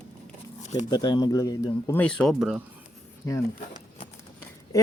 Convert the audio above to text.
Pwede pa tayo maglagay doon. Kung may sobra. Yan.